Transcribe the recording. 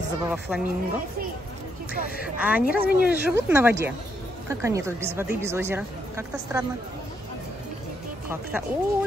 Розового фламинго. А они разве не живут на воде? Как они тут без воды, без озера? Как-то странно. Как-то. О,